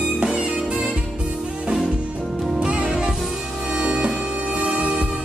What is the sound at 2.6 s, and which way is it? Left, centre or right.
Music, right.